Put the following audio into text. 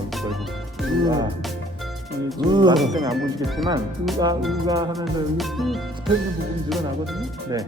넓은. 으아. 이 지금 마스크 때문에 안 보이시겠지만 으아 으아 하면서 여기 쭉 붙어있는 부분이 늘어나거든요. 네.